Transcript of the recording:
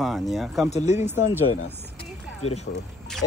Fun, yeah. Come to Livingstone, join us. Beautiful.